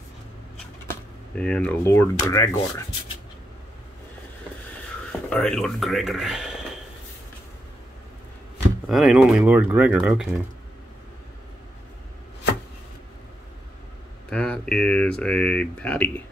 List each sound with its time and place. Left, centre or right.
0.8 s speech: centre
5.3 s speech: centre
8.8 s speech: centre
14.3 s speech: centre